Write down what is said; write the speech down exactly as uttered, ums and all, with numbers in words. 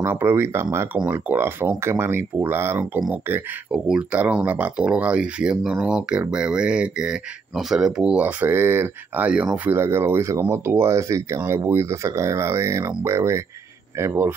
Una pruebita más, como el corazón que manipularon, como que ocultaron a la patóloga diciendo no, que el bebé, que no se le pudo hacer. Ah, yo no fui la que lo hice. ¿Cómo tú vas a decir que no le pudiste sacar el A D N a un bebé? Eh, por